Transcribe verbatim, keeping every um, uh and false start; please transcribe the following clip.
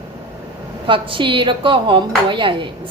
ผักชีแล้วก็หอมหัวใหญ่